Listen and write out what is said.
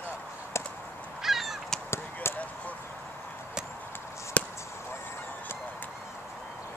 Up. Very good. That's perfect. Watch your one strike. Very good.